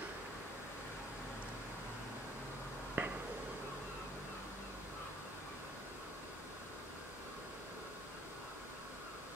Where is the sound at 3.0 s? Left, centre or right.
Right.